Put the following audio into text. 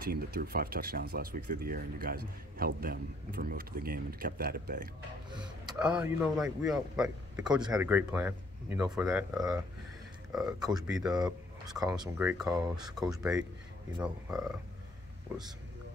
Team that threw 5 touchdowns last week through the air, and you guys held them for most of the game and kept that at bay. You know, like we all, like the coaches had a great plan, you know, for that. Coach B-Dub was calling some great calls. Coach Bate, you know, was